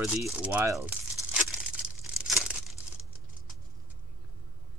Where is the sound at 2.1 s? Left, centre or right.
Centre.